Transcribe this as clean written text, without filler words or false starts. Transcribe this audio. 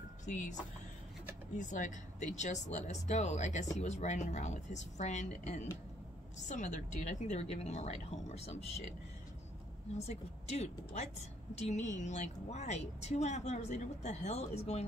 Please. He's like, they just let us go. I guess he was riding around with his friend and some other dude. I think they were giving him a ride home or some shit. And I was like, dude, what do you mean? Like, why? 2.5 hours later, what the hell is going